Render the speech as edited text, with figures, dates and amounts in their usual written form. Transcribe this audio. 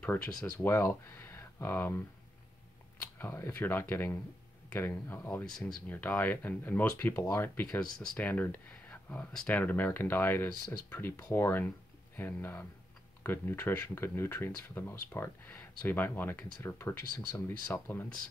Purchase as well if you're not getting all these things in your diet, and most people aren't, because the standard American diet is pretty poor in good nutrition, good nutrients for the most part. So you might want to consider purchasing some of these supplements.